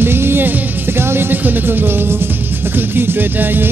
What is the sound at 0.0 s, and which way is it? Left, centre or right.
Music, right.